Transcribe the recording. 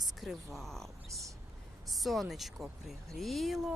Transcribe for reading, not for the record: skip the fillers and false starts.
Скривалось. Сонечко пригріло.